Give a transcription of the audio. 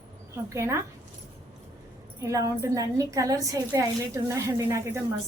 ఓకేనా? ఇలా ఉంటుంది. అన్ని కలర్స్ అయితే హైలైట్ ఉన్నాయండి. నాకైతే మస్తు.